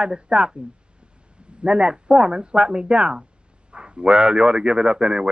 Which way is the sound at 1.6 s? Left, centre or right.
Right.